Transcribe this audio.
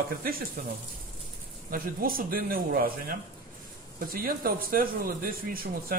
Критичний стеноз. Значить, двосудинне ураження. Пацієнта обстежували десь в іншому центрі.